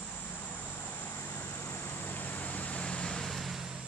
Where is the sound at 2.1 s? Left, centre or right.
Left.